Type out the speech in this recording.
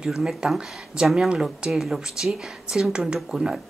འགྱུར་མེད་དང་འཇམ་དབྱངས་སློབ་གྲྭའི་སློབ་སྤྱི་ཚེ་རིང་དོན་གྲུབ་ཀུན་